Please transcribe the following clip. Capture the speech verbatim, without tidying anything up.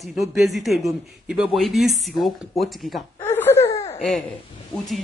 N'o buzz tɛ yen don min, i bɛ bɔ, i b'i sigi o o tigi kan. Ɛɛ u ti.